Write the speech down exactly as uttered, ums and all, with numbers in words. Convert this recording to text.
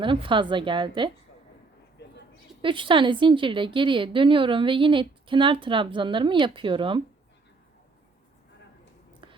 Fazla geldi. üç tane zincirle geriye dönüyorum ve yine kenar trabzanlarımı yapıyorum.